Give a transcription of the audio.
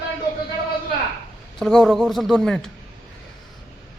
चल गौरव, गौरव, चल 2 मिनिट.